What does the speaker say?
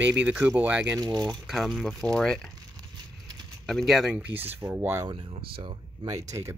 Maybe the Kubelwagen will come before it. I've been gathering pieces for a while now, so it might take a